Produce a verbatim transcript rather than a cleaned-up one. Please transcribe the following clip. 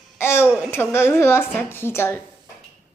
에우, 정강수박사 기절.